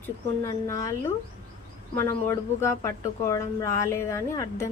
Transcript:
గుచ్చుకున్నన్నాళ్ళు మనం ఒడుపుగా పట్టుకోవడం రాలేదని అర్థం.